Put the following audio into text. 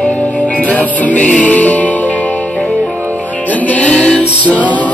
Enough for me, and then some.